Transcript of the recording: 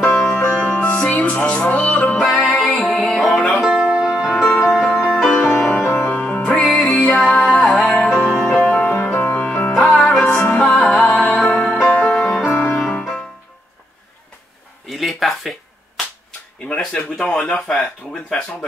Seamstress for the band. Bon, là. Pretty eyes, pirate smile. Il est parfait. Il me reste le bouton on-off à trouver une façon de